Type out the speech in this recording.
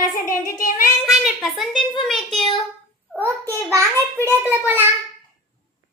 Entertainment, 100% informative. Okay, வாங்க வீடியோக்குள்ள போலாம்.